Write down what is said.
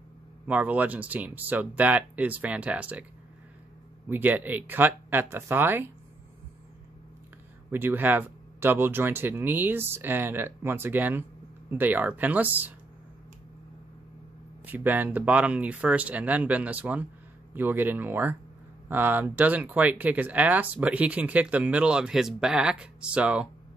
Marvel Legends team, so that is fantastic. We get a cut at the thigh. We do have double jointed knees, and once again, they are pinless. If you bend the bottom knee first and then bend this one, you will get in more. Doesn't quite kick his ass, but he can kick the middle of his back, so.